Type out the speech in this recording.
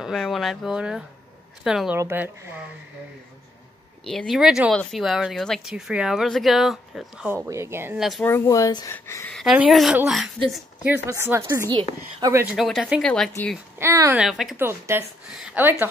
Remember when I built it? It's been a little bit. Yeah, the original was a few hours ago. It was like 2-3 hours ago. There's the hallway again. That's where it was. And here's what's left. Here's what's left is the original, which I think I like the... I don't know if I could build this. I like the